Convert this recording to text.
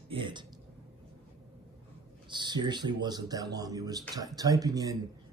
It seriously wasn't that long. It was typing in.